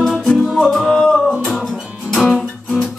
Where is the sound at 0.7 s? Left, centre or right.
Centre.